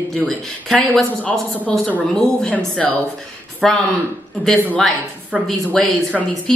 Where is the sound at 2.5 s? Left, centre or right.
Centre.